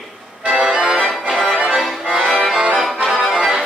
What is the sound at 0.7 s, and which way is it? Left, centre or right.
Accordion, centre.